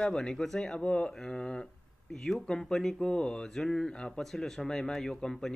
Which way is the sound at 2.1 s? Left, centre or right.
Centre.